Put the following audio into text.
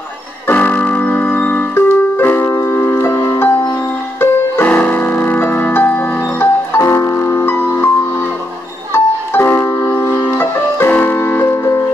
(no speech)